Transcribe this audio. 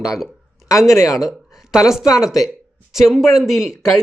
ഉണ്ടാകും. അങ്ങനെയാണ് തലസ്ഥാനത്തെ ചെമ്പഴന്തിയിൽ കഴിഞ്ഞ